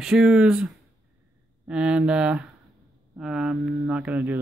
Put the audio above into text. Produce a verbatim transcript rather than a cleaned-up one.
Shoes, and uh, I'm not gonna do